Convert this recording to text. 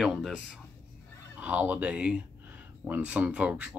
On this holiday, when some folks